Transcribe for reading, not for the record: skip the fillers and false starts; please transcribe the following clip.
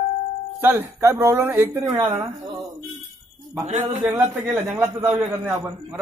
चल, काय प्रॉब्लेम नाही, एक तरी मिळाला ना. बाकी आता जंगलात तर गेला, जंगलात तर जाऊ शकत नाही आपण.